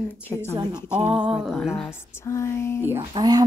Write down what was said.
Checked on the kitchen for the last time. Yeah, I have.